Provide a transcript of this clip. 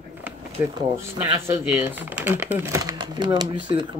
They're called Snausages. You remember you see the